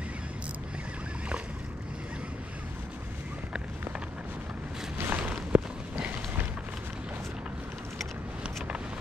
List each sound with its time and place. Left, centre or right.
4.9 s walk: right
5.3 s run: right